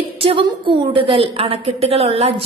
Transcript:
ഏറ്റവും കൂടുതൽ അണക്കെട്ടുകളുള്ള